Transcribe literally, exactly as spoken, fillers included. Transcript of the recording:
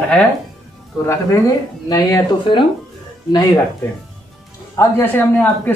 है तो रख देंगे, नहीं है तो फिर हम नहीं रखते। अब जैसे हमने आपके।